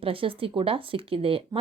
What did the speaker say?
ಪ್ರಶಸ್ತಿ ಕೂಡ ಸಿಕ್ಕಿದೆ.